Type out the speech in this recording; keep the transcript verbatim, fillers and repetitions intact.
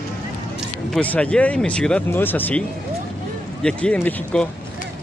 Pues allá en mi ciudad no es así. Y aquí en México.